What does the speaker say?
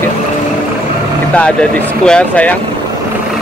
Kita ada di square, sayang.